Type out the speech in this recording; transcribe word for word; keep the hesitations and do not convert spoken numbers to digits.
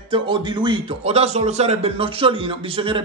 O diluito o da solo sarebbe il nocciolino, bisognerebbe